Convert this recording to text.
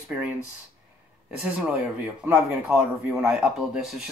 Experience. This isn't really a review. I'm not even going to call it a review when I upload this. It's